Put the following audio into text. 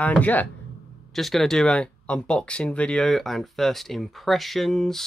And yeah, just going to do an unboxing video and first impressions.